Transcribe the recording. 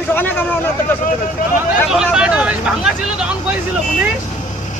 অনেক আমরা অত্যাচার সহ্য করেছি। ভাঙা ছিল তখন কইছিল পুলিশ।